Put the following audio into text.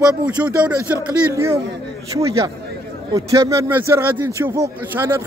موجودة والعشر قليل اليوم شوية، والثمن مازال غادي نشوفوا شحال.